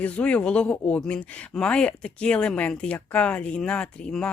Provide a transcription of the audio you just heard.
Вологообмін, має такі елементи, як калій, натрій,